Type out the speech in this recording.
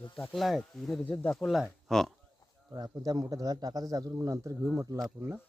टाकला आहे, तिने रिझल्ट दाखवला आहे. पण आपण त्या मोठ्या झाडाला टाकायचं अजून, मग नंतर घेऊ म्हटलं आपण ना.